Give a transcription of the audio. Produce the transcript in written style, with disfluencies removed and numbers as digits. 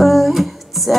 Words.